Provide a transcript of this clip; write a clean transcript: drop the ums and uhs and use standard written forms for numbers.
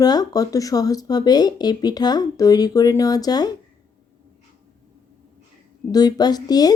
কত সহজভাবে এই পিঠা তৈরি করে নেওয়া যায়। দুই পাশ দিয়ে।